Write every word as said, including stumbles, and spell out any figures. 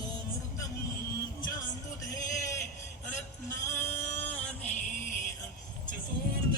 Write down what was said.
मृतं चाम्बुधे रत्नानि चतुर्दश.